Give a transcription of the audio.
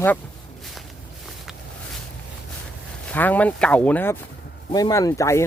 ครับ ทางมันเก่านะครับ ไม่มั่นใจ